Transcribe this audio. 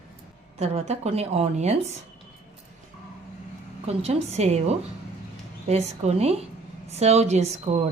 తర్వాత కొన్ని ఆనియన్స్, కొంచెం సేవ్ వేసుకొని సర్వ్ చేసుకోవడం.